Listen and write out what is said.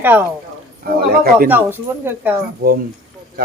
เก่า เอาแล้วครับพี่น้อง 90คือเก่า ครับผม